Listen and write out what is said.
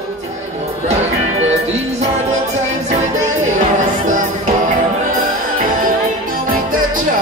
But these are the times when I Rastafari.